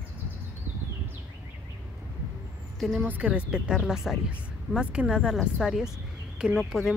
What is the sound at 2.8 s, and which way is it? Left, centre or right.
Speech, centre.